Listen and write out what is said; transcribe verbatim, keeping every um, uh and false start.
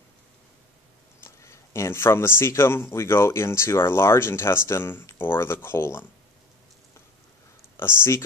And from the cecum, we go into our large intestine or the colon. A cecum.